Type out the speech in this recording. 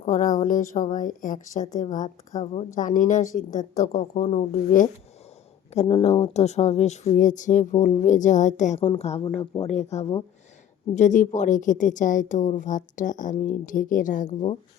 করা হলে সবাই একসাথে ভাত খাবো। জানি না সিদ্ধার্থ কখন উঠবে, কেননা ও তো সবে শুয়েছে, বলবে যে হয়তো এখন খাবো না, পরে খাবো। যদি পরে খেতে চায় তো ওর ভাতটা আমি ঢেকে রাখবো।